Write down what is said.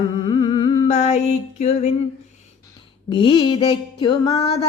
വായിക്കുവിൻ. ഗീതയ്ക്കു മാതാ.